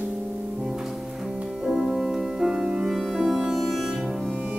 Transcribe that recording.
(no speech)